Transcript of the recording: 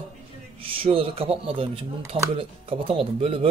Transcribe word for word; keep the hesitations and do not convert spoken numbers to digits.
Şuraları kapatmadığım için bunu tam böyle kapatamadım. Böyle böyle.